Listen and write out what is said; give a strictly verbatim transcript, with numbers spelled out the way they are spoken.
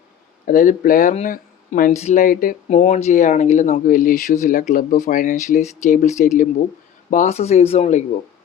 അതായത് പ്ലെയറിന് മനസ്സിലായിട്ട് move on ചെയ്യുകയാണെങ്കിൽ നമുക്ക് വലിയ ഇഷ്യൂസ് ഇല്ല. Club financially stable സ്റ്റേറ്റിലും പോകും, ബാഴ്സ സേഫ് സോണിലേക്ക് പോകും.